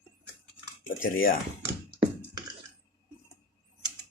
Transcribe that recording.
Baterya.